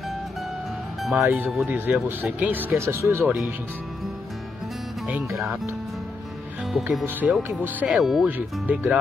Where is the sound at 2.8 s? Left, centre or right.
Right.